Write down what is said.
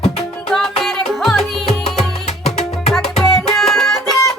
দমের ঘড়ি থাকবে না।